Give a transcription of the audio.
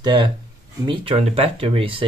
The meter on the battery.